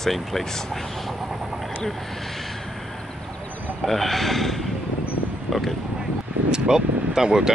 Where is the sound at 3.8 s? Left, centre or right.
Centre.